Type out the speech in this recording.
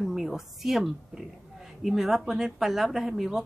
Conmigo siempre. Y me va a poner palabras en mi boca.